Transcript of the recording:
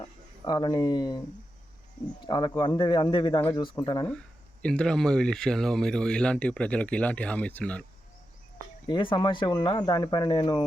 వాళ్ళకు అందే విధంగా చూసుకుంటానని. ఇందిరమ్మ విషయంలో మీరు ఎలాంటి ప్రజలకు ఎలాంటి హామీ ఇస్తున్నారు? ఏ సమస్య ఉన్నా దానిపైన నేను.